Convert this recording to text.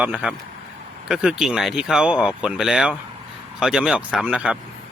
นะครับ ก็คือกิ่งไหนที่เขาออกผลไปแล้ว เขาจะไม่ออกซ้ำนะครับ